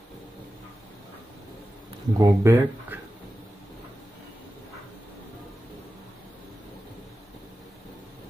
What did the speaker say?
Go back.